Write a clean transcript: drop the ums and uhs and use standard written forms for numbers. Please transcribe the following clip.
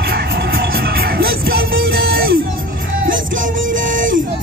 Let's go, Moody! Let's go, Moody!